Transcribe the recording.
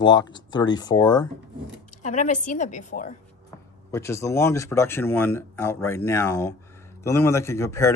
Lokt 34. I've never seen that before. Which is the longest production one out right now. The only one that can compare